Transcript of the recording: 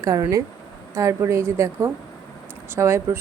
কারণে। তারপরে এই যে দেখো সবাই।